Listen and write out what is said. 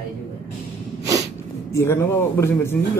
Juga. Iya karena mau bersin-bersin juga.